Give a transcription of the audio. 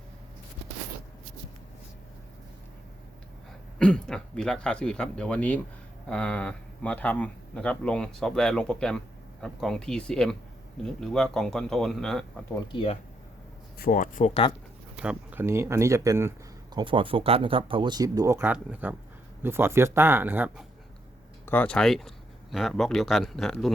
อ่ะวีระคาร์เซอร์วิสครับ เดี๋ยววันนี้ มาทำนะครับ ลงซอฟต์แวร์ลงโปรแกรมครับกล่อง TCM หรือว่ากล่อง control นะฮะ control เกียร์ Ford Focus ครับคันนี้อันนี้จะเป็นของ Ford Focus นะครับ Power Shift Dual Clutch นะครับหรือ Ford Fiesta นะครับ ก็ใช้ นะฮะบล็อกเดียวกันนะฮะรุ่น